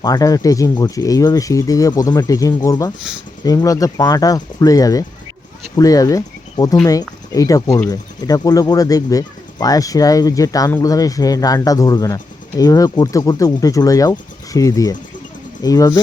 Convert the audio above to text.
পাটাকে stretching করছি। এইভাবে সিঁড়িতে গিয়ে প্রথমে স্ট্রেচিং করবা, স্ট্রেচিং করলে পাটা খুলে যাবে, খুলে যাবে। প্রথমে এইটা করবে, এটা করলে পরে দেখবে পায়ের শিরায় যে টানগুলো থাকে সেই টানটা ধরবে না। এইভাবে করতে করতে উঠে চলে যাও সিঁড়ি দিয়ে এইভাবে।